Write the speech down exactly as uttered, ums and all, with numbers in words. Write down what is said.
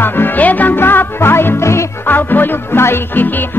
Jedan, dva, pa i tri, al poljupca i hi hi.